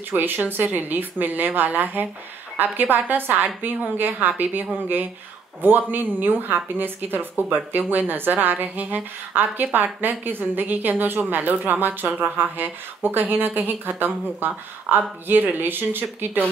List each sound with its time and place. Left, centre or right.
0.1 s a woman's voice: right